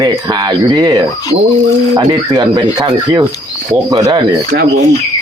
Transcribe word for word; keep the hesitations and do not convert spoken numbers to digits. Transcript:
เลขหาอยู่ดิ โอ้ อันนี้เตือนเป็นครั้งที่หกแล้วเด้อนี่ ครับผม